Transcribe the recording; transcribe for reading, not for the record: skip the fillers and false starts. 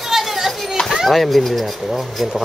Ay, ang binili natin, oh. Ganito.